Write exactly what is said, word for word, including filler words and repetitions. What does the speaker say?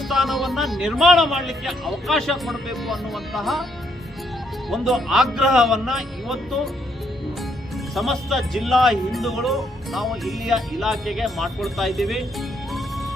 ದೇವಸ್ಥಾನವನ್ನ ನಿರ್ಮಾಣ ಮಾಡಲಿಕ್ಕೆ ಅವಕಾಶ ಕೊಡಬೇಕು ಅನ್ನುವಂತಹ ಒಂದು ಆಗ್ರಹವನ್ನ ಇವತ್ತು ಸಮಸ್ತ ಜಿಲ್ಲಾ ಹಿಂದೂಗಳು ನಾವು ಇಲ್ಲಿಯ ಇಲಾಖೆಗೆ ಮಾಡ್ಕೊಳ್ತಾ ಇದ್ದೀವಿ.